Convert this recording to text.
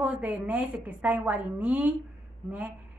De Nese, que está em Uarini, né?